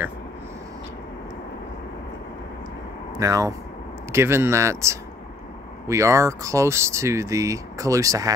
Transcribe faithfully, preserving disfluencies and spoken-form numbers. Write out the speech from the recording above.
Now, given that we are close to the Caloosahatchee